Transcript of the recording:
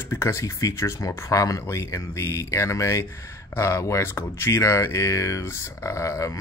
Because he features more prominently in the anime, whereas Gogeta is